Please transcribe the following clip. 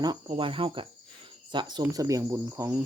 เนาะเพราะว่าเฮาก็ สะสมเสบียงบุญของ